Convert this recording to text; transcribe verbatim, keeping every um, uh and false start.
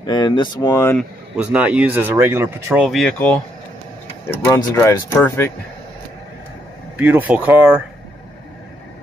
And this one was not used as a regular patrol vehicle. It runs and drives perfect. Beautiful car.